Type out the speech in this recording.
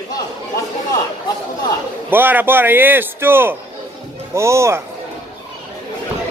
Bora, bora, isso! Boa!